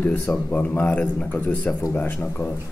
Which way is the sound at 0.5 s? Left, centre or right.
Left.